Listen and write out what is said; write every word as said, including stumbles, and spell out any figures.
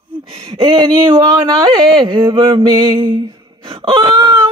And you wanna ever me. Oh.